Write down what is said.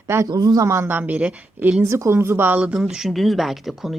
Belki uzun zamandan beri elinizi kolunuzu bağladığını düşündüğünüz belki de konu.